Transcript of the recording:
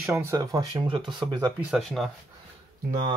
Właśnie muszę to sobie zapisać na.